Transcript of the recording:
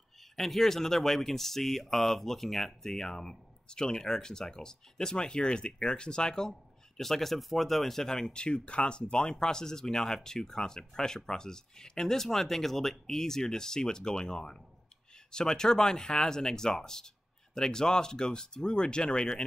And here's another way we can see of looking at the Stirling and Ericsson cycles. This one right here is the Ericsson cycle. Just like I said before, though, instead of having two constant volume processes, we now have two constant pressure processes. And this one, I think, is a little bit easier to see what's going on. So my turbine has an exhaust. That exhaust goes through a generator and